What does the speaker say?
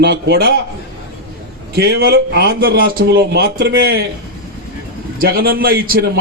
కూడా కేవలం ఆంధ్ర రాష్ట్రంలో మాత్రమే జగనన్న ఇచ్చిన.